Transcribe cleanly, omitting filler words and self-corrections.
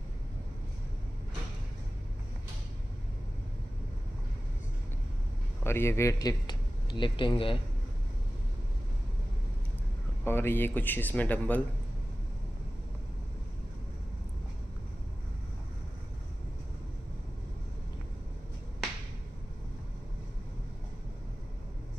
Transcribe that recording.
और ये weight lifting है। और ये कुछ इसमें डंबल।